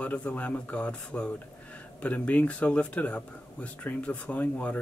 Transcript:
Blood of the Lamb of God flowed. But in being so lifted up, with streams of flowing water.